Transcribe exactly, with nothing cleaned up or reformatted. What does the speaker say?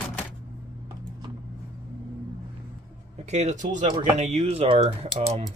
Okay, the tools that we're gonna use are um,